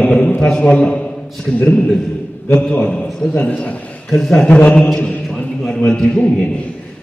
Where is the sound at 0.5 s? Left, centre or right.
Centre.